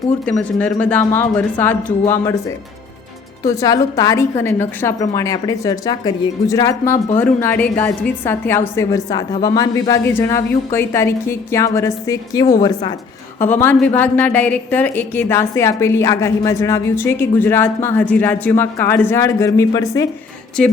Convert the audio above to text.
તેમજ નર્મદામાં વરસાદ જોવા મળશે. તો ચાલો, તારીખ અને નકશા પ્રમાણે આપણે ચર્ચા કરીએ. ગુજરાતમાં ભર ઉનાળે ગાજવીજ સાથે આવશે વરસાદ. હવામાન વિભાગે જણાવ્યું કઈ તારીખે ક્યાં વરસશે કેવો વરસાદ. હવામાન વિભાગના ડાયરેક્ટર એ કે દાસે આપેલી આગાહીમાં જણાવ્યું છે કે ગુજરાતમાં હજી રાજ્યમાં કાળઝાળ ગરમી પડશે, જે